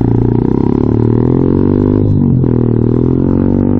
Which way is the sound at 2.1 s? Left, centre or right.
Right.